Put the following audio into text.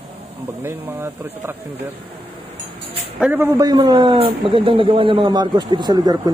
Ambag na yung mga tourist attraction, sir. Ano pa po ba yung mga magandang nagawa ng mga Marcos dito sa lugar po?